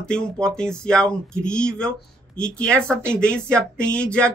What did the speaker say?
Tem um potencial incrível e que essa tendência tende a